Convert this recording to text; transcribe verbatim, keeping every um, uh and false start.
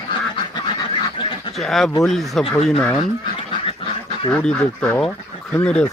저 멀리서 보이는 오리들도 그늘에서.